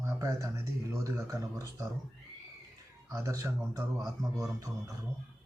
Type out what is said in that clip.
ఆప్యాయత అనేది లోతుగా కనబరుస్తారు. ఆదర్శంగా ఉంటారు, ఆత్మగౌరవంతో ఉంటారు.